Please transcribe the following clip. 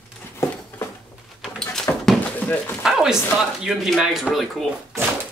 I always thought UMP mags were really cool.